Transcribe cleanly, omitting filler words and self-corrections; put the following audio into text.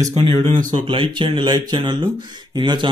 చేసుకొని వీడియో ఒక లైక్ చేయండి. లైక్ ఛానల్ ఇంకా.